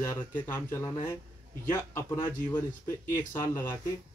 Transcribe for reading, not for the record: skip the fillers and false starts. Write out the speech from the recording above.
रख के काम चलाना है या अपना जीवन इस पे एक साल लगा के।